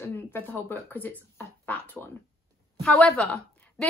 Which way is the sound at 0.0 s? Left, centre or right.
Left.